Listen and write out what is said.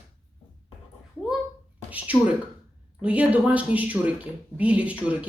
Щурик. Ну, є домашні щурики, білі щурики.